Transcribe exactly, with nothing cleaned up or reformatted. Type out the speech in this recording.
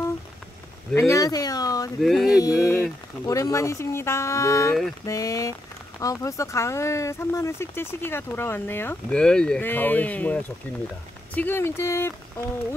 네. 안녕하세요, 대표님. 네, 네. 오랜만이십니다. 네. 네. 어, 벌써 가을 산마늘 식재 시기가 돌아왔네요. 네, 예. 네. 가을에 심어야 적기입니다. 지금 이제 어,